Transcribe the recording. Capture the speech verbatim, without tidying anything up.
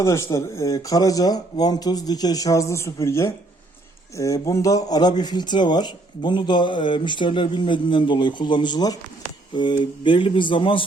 Arkadaşlar e, Karaca Vantuz dikey şarjlı süpürge. E, bunda ara bir filtre var. Bunu da e, müşteriler bilmediğinden dolayı kullanıcılar e, belirli bir zaman.